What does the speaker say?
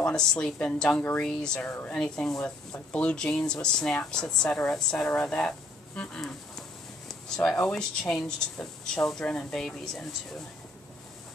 Want to sleep in dungarees or anything with like blue jeans with snaps, etc., etc. That, mm-mm. So I always changed the children and babies into.